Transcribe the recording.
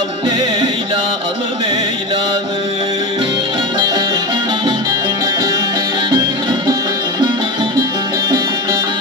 Leylalı Leylalı.